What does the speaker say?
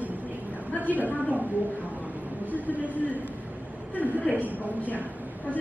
是应当。那基本上这种国考啊，我是这边是，这里是可以请公假，但是。